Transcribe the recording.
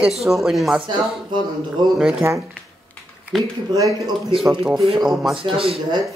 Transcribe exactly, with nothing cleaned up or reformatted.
Is zo een masker. Van een droge Leuk, hè? Niet gebruiken op Dat is wel tof, allemaal maskers. Huid.